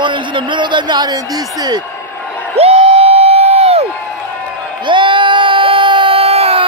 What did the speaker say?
Orange in the middle of the night in DC. Woo! Yeah!